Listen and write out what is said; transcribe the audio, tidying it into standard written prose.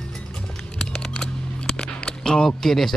Oke deh.